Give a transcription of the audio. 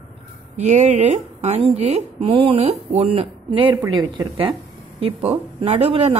7 5 3 1 நேர்புள்ளி வச்சுருக்கேன். இப்போது நடுவில்.